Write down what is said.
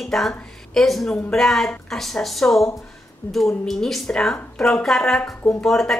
És nombrat assessor d'un ministre, però el càrrec comporta